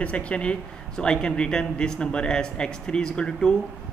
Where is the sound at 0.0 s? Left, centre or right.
Centre.